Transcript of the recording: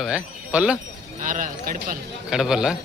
పళ్ళు? కడపల్. కడపల్లా.